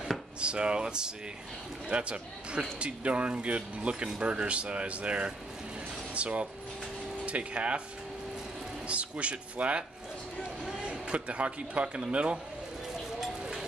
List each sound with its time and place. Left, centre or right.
0.4 s speech: right
8.8 s speech: right
10.9 s speech: right
13.2 s a sound: centre